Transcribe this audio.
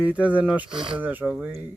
হইতেছে, নষ্ট হইতেছে সবই।